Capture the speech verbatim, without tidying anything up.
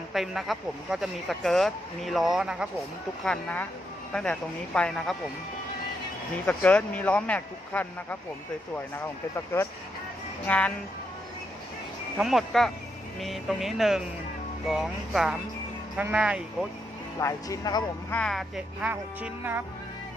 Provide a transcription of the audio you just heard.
เต็มนะครับผมก็จะมีสเกิร์ตมีล้อนะครับผมทุกคันนะ ตั้งแต่ตรงนี้ไปนะครับผม มีสเกิร์ตมีล้อแม็กทุกคันนะครับผมสวยๆนะครับผมเป็นสเกิร์ต งาน ทั้งหมดก็มีตรงนี้หนึ่งสองสามข้างหน้าอีกโอ๊ยหลายชิ้นนะครับผมห้าเจ็ดห้าหกชิ้นนะครับ